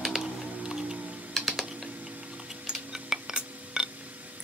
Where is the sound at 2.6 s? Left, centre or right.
Centre.